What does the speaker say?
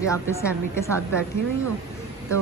यहाँ पे सैमी के साथ बैठी हुई हूँ। तो।